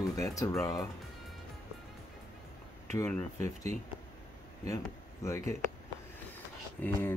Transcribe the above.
That's a raw 250. Yep, like it. And